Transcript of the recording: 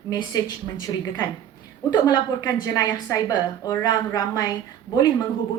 Mesej mencurigakan. Untuk melaporkan jenayah siber, orang ramai boleh menghubungi